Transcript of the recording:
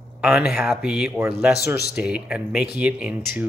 unhappy or lesser state and making it into